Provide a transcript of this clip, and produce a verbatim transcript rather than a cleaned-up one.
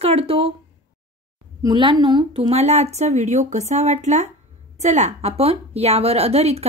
काढतो. मुलांनो, तुम्हाला आजचा व्हिडिओ कसा वाटला? चला, आपण यावर आधारित.